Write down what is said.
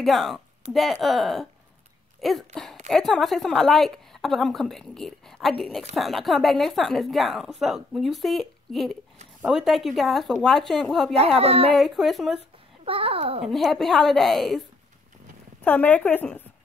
Gone. That is every time I say something I like, I'm like, I'm gonna come back and get it. I get it next time. I come back next time and it's gone. So when you see it, get it. But we thank you guys for watching. We hope y'all have a Merry Christmas and happy holidays. So Merry Christmas.